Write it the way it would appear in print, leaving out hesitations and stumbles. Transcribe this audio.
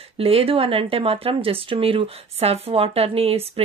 లేదు అని అంటే మాత్రం జస్ట్ మీరు సర్ఫ్ వాటర్ని స్ప్రే